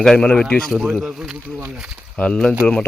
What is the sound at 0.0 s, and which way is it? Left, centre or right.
Speech, centre.